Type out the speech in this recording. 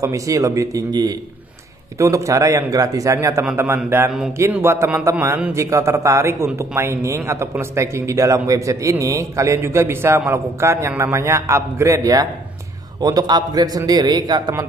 Komisi lebih tinggi. Itu untuk cara yang gratisannya teman-teman. Dan mungkin buat teman-teman jika tertarik untuk mining ataupun staking di dalam website ini, kalian juga bisa melakukan yang namanya upgrade ya. Untuk upgrade sendiri teman-teman.